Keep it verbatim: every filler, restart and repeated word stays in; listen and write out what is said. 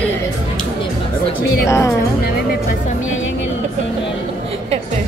Miren, ah. Una vez me pasó a mí allá en el... En el...